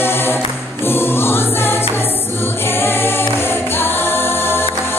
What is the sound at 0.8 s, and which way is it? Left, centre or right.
Choir, left.